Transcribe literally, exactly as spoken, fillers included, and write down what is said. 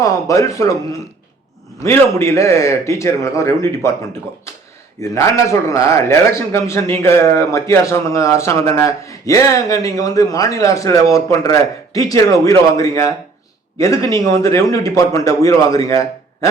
பதில் சொல்ல மீள முடியல டீச்சருங்களுக்கும் ரெவன்யூ டிபார்ட்மெண்ட்டுக்கும். இது நான் என்ன சொல்கிறேன்னா, எலெக்ஷன் கமிஷன் நீங்கள் மத்திய அரசாங்கம் அரசாங்கம் தானே, ஏன் நீங்கள் வந்து மாநில அரசில் ஒர்க் பண்ணுற டீச்சர்களை உயிரை வாங்குறீங்க? எதுக்கு நீங்கள் வந்து ரெவன்யூ டிபார்ட்மெண்ட்டை உயிரை வாங்குறீங்க?